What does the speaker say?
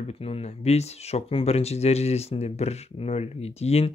0,5, шоктың бірінші дәрежесінде 1,0-ге дейін.